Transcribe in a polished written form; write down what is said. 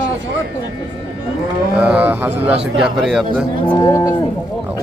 Hazillashib gapiryapti.